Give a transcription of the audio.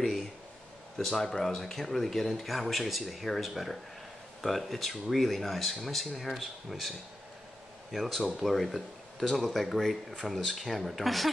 This eyebrows, I can't really get into. God, I wish I could see the hairs better. But it's really nice. Am I seeing the hairs? Let me see. Yeah, it looks a little blurry, but it doesn't look that great from this camera, darn it.